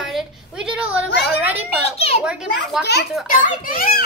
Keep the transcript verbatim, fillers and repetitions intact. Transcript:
We did a little bit already, but we're gonna walk you through everything.